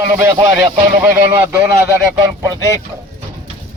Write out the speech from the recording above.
रुपये एक वार, 51 रुपये दोन वार, 2051 प्रतीक.